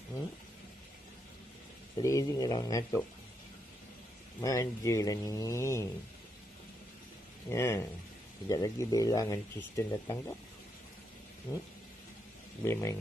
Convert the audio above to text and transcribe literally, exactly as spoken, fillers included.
Hmm? Lazy orang ngantuk. Manja lah ni. Ya. Sekejap lagi Bella dengan Tristan datang tak? Hmm? Boleh main.